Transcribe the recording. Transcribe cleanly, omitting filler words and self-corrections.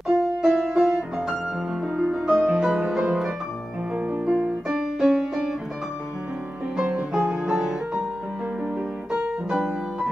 (no speech)